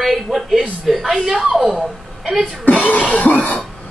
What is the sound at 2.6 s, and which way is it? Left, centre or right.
Speech, left.